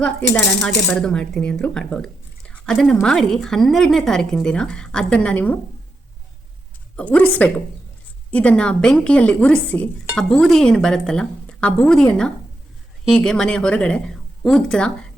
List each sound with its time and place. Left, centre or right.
0.0 s speech: centre
6.9 s a woman's voice: centre